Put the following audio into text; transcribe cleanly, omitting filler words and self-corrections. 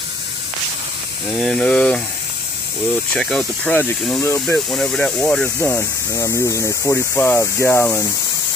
And we'll check out the project in a little bit whenever that water's done. And I'm using a 45-gallon.